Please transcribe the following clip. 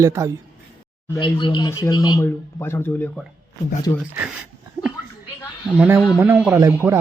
લેતા આવીએ. ગાઈઝ, અમને સેલ ન મળ્યું. પાછળ જોઈ લે એકવાર, તું કાચું હશે. મને હું કરવા લાગ્યું ખબર?